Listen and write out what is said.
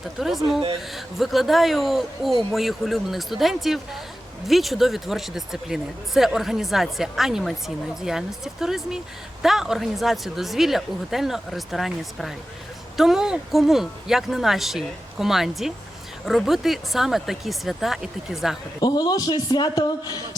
Та туризму викладаю у моїх улюблених студентів дві чудові творчі дисципліни: це організація анімаційної діяльності в туризмі та організація дозвілля у готельно-ресторанній справі. Тому кому, як не нашій команді, робити саме такі свята і такі заходи. Оголошую свято.